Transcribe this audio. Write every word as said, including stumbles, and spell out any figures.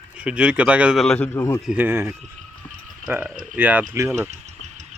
সূর্যের কেতা গেছে তাহলে সূর্যমুখী। ইয়া তুলি ফেলে।